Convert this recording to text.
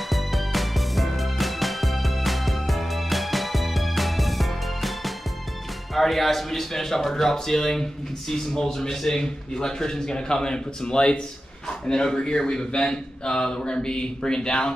Alrighty guys, so we just finished up our drop ceiling. You can see some holes are missing. The electrician's gonna come in and put some lights. And then over here we have a vent that we're gonna be bringing down.